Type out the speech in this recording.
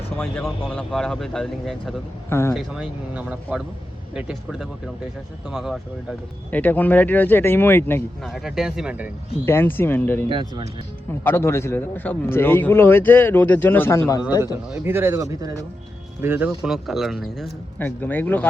সময় যখন কমলা পাড়া হবে দার্জিলিং যাই ছাতকে, সেই সময় আমরা পারবো, টেস্ট করে দেখবো কিরকম টেস্ট আছে। তোমাকেও আশা করি ডাকবো। এটা কোন ভ্যারাইটি রয়েছে? এটা ইমো 8 নাকি? না, এটা Dancy Mandarin. Dancy Mandarin. Dancy Mandarin আরো ধরেছিল, দেখো সব। আচ্ছা, এইগুলো হয়েছে রোদের জন্য সানবার্ন, তাই তো? ভিতরে দেখো, ভিতরে দেখো, ভিতরে দেখো, কোনো কালার নেই, দেখো। একদম, এগুলো।